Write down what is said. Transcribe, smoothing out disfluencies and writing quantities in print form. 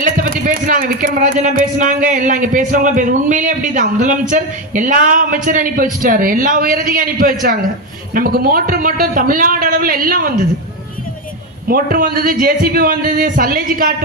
வெள்ளத்தை பற்றி பேசினாங்க, விக்ரமராஜனா பேசினாங்க, எல்லாம் இங்கே பேசுறவங்க பேச. உண்மையிலேயே அப்படிதான். முதலமைச்சர் எல்லா அமைச்சரும் அனுப்பி வச்சுட்டாரு, எல்லா உயரதியும் அனுப்பி வச்சாங்க. நமக்கு மோட்ரு மட்டும் தமிழ்நாடு அளவில் எல்லாம் வந்தது. மோட்ரு வந்தது, ஜேசிபி வந்தது, சல்லேஜ் காட்டு.